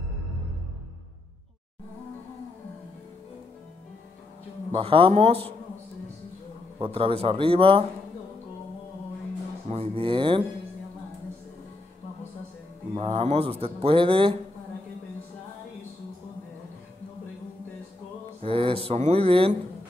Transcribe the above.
Bajamos. Otra vez arriba. Muy bien. Vamos, usted puede. Eso, muy bien.